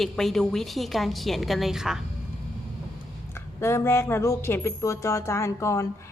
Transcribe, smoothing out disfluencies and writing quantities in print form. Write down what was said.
ๆไปดูวิธีการเขียนกันเลยค่ะ เริ่มแรกนะลูกเขียนเป็นตัวจอจานก่อน